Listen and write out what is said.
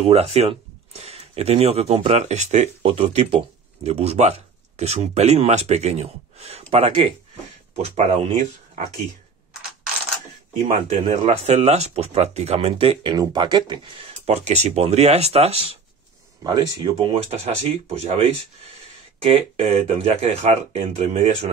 Configuración, he tenido que comprar este otro tipo de busbar, que es un pelín más pequeño. ¿Para qué? Pues para unir aquí y mantener las celdas pues prácticamente en un paquete. Porque si pondría estas, ¿vale? Si yo pongo estas así, pues ya veis que tendría que dejar entre medias una